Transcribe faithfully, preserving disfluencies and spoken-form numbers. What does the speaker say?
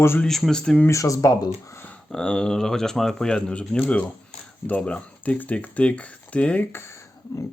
Założyliśmy z tym Mishra's Bauble, e, że chociaż mamy po jednym, żeby nie było. Dobra, tyk, tyk, tyk, tyk.